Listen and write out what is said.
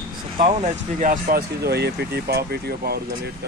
57 HP के आसपास की जो है ये PTO power generate कर।